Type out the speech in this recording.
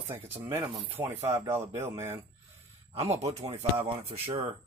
I think it's a minimum $25 bill, man. I'm going to put 25 on it for sure.